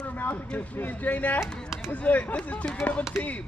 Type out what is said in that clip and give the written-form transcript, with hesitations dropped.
Mouth against me and J-Nack. This is too good of a team.